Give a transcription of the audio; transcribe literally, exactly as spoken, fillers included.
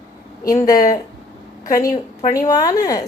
இந்த கனி பணிவான.